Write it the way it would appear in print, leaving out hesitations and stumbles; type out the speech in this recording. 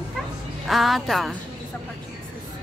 Ah, tá.